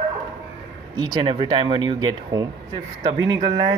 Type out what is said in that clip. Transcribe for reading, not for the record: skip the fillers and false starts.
Each and every time when you get home. सिर्फ तभी निकलना है।